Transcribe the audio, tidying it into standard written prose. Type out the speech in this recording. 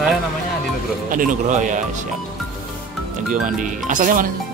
Saya namanya Andi Nugroho. Andi Nugroho ya, siap. Thank you, Mandi. Asalnya mana?